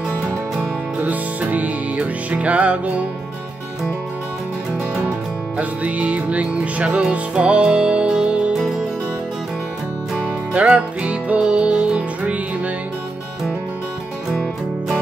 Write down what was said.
To the city of Chicago, as the evening shadows fall, there are people dreaming.